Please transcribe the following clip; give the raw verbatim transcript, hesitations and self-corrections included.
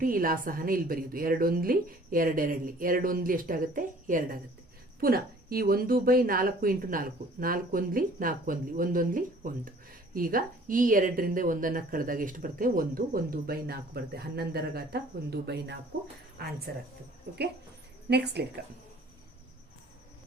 ಈ ಲಾಸಹನ ಇಲ್ಲಿ ಬರೆಯೋದು. ಎರಡೊಂದ್ಲಿ ಎರಡೆರಡ್ಲಿ, ಎರಡು ಒಂದ್ಲಿ ಎಷ್ಟಾಗುತ್ತೆ? ಎರಡಾಗುತ್ತೆ. ಪುನಃ ಈ ಒಂದು ಬೈ ನಾಲ್ಕು ಇಂಟು ನಾಲ್ಕು, ನಾಲ್ಕು ಒಂದ್ಲಿ ನಾಲ್ಕು ಒಂದ್ಲಿ, ಒಂದೊಂದ್ಲಿ ಒಂದು. ಈಗ ಈ ಎರಡರಿಂದ ಒಂದನ್ನು ಕಳೆದಾಗ ಎಷ್ಟು ಬರುತ್ತೆ? ಒಂದು. ಒಂದು ಬೈ ನಾಲ್ಕು ಬರುತ್ತೆ. ಹನ್ನೊಂದರ ಘಾತ ಒಂದು ಬೈ ನಾಲ್ಕು ಆನ್ಸರ್ ಆಗ್ತದೆ. ಓಕೆ, ನೆಕ್ಸ್ಟ್ ಲೆಕ್ಕ.